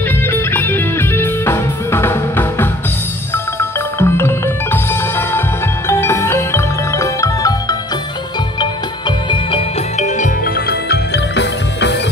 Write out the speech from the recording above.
(no speech)